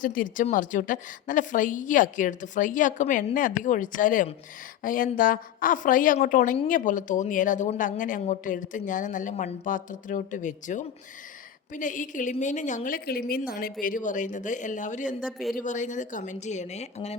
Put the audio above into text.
തിരിച്ചും മറിച്ചിട്ട് നല്ല ഫ്രൈ ആക്കി എടുത്ത്. ഫ്രൈ ആക്കുമ്പോൾ എണ്ണ അധികം ഒഴിച്ചാൽ എന്താ ആ ഫ്രൈ അങ്ങോട്ട് ഉണങ്ങിയ പോലെ തോന്നിയാൽ, അതുകൊണ്ട് അങ്ങനെ അങ്ങോട്ട് എടുത്ത് ഞാൻ നല്ല മൺപാത്രത്തിലോട്ട് വെച്ചു. പിന്നെ ഈ കിളിമീൻ, ഞങ്ങൾ കിളിമീൻ എന്നാണ് പേര് പറയുന്നത്. എല്ലാവരും എന്താ പേര് പറയുന്നത് കമൻറ്റ് ചെയ്യണേ. അങ്ങനെ.